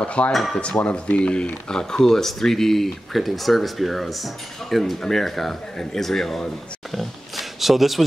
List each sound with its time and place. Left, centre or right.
0.0 s speech: left
0.3 s speech: centre
0.6 s speech: left; by 6.4 s centre
6.9 s a sound: centre